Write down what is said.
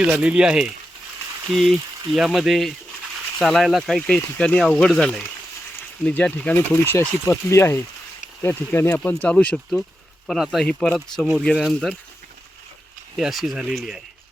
झालेली आहे की यामध्ये चालायला काही काही ठिकाणी अवघड झालं आहे आणि ज्या ठिकाणी थोडीशी अशी पतली आहे त्या ठिकाणी आपण चालू शकतो. पण आता ही परत समोर गेल्यानंतर ही अशी झालेली आहे.